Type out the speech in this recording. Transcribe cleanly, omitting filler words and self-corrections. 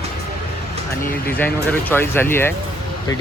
आणि डिझाईन वगैरे चॉईस झाली आहे. ते.